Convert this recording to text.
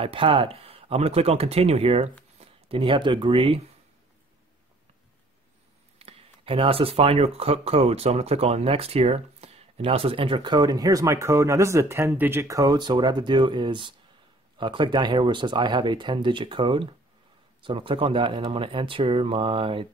iPad. I'm going to click on continue here. Then you have to agree. And now it says find your code. So I'm going to click on next here. And now it says enter code. And here's my code. Now this is a 10-digit code. So what I have to do is click down here where it says I have a 10-digit code. So I'm going to click on that and I'm going to enter my